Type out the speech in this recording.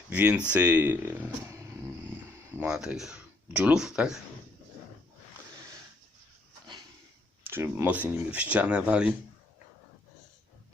Więcej ma tych dżulów, tak? Czyli mocniej nimi w ścianę wali.